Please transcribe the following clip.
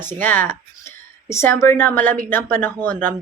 Kasi nga, December na, malamig na ang panahon.